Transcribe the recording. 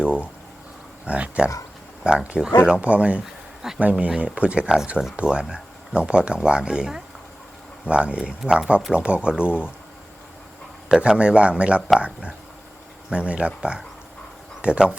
ว จัดวางคิวคือหลวงพ่อไม่มีผู้จัดการส่วนตัวนะหลวงพ่อต้องวางเอง วางเองวางปั๊บหลวงพ่อก็รู้ แต่ถ้าไม่ว่างไม่รับปากนะ ไม่รับปาก แต่ต้อง